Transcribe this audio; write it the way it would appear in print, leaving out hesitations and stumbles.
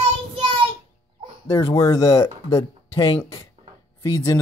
There's where the tank feeds into